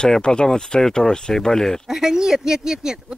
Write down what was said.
А потом отстают в росте и болеют. Нет, нет, нет, нет. Вот.